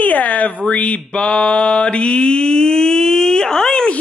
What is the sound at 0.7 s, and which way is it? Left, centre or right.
Mantra, left.